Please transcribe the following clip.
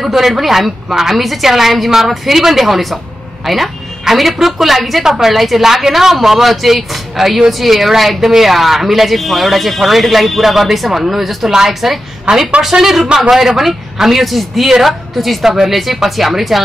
Donate पनि हामी चाहिँ च्यानल आइएमजी मार्फत फेरि पनि देखाउनेछौँ हैन। हामीले प्रुफको लागि चाहिँ तपाईहरुलाई चाहिँ लागेन, अब चाहिँ यो चाहिँ एउटा एकदमै हामीलाई चाहिँ एउटा चाहिँ फर्मालिटीको लागि पुरा गर्दैछ भन्नु जस्तो लागेको छ भने हामी पर्सनली रूपमा गएर पनि हामी यो चिज दिएर त्यो चिज तपाईहरुले चाहिँ पछि हाम्रै च्यानल।